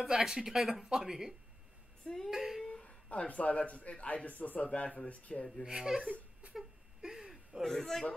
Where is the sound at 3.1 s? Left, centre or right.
Left.